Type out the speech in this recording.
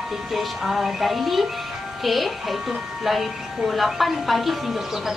TTH Daily. Okay, iaitu dari pukul 8 pagi sehingga pukul 1.